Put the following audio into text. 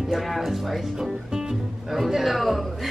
Yep, that's why I spoke. Good to know.